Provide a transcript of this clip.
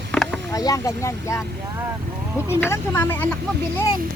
Ayan, ganyan, yan, yan. Oh. Buti na lang sumama yung anak mo, bilhin.